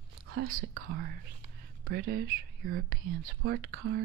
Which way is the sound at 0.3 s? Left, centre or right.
Right.